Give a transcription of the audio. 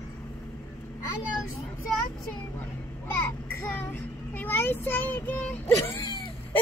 I know something back. Hey, what you say again?